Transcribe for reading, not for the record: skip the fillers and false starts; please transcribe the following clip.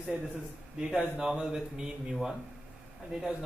Say this is data is normal with mean mu1 and data is